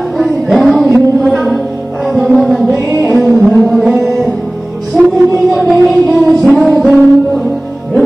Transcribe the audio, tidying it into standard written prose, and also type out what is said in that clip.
爱的我的被爱我生命的每个角度。